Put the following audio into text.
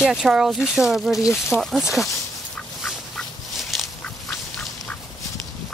Yeah, Charles, you show everybody your spot. Let's go.